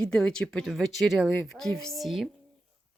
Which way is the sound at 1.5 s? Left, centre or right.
Centre.